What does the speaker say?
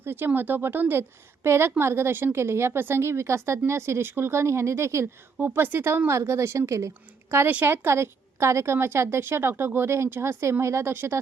महत्त्व पटवून देत प्रेरक मार्गदर्शन केले. या प्रसंगी विकासतज्ञ शिरीष कुलकर्णी यांनी देखील उपस्थित राहून मार्गदर्शन केले. कार्यशाळेत कार्यक्रमाचे अध्यक्ष डॉक्टर गोरे यांच्या हस्ते महिला दक्षता.